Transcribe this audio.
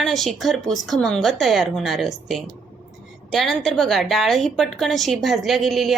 अशी खरपूस खमंग तयार होणार असते. त्यानंतर बघा, डाळ ही पटकन अशी भाजल्या गेलेली.